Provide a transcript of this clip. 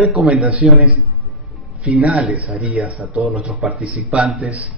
Recomendaciones finales harías a todos nuestros participantes?